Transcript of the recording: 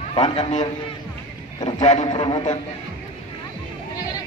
Pankan dia. Terjadi perebutan.